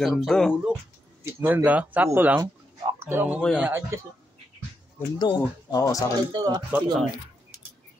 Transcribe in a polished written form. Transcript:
Ganda. Sa ulo. Ganda. Sakto lang. Sakto lang. Oo, kaya. Adjust. Oh. Ganda. Oo, sa akin. Ganda, ah. Oh, sakto sa akin.